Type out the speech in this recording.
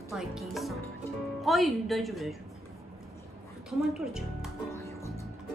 バイキンさん。あ、いい、大丈夫大丈夫。たまに取れちゃう。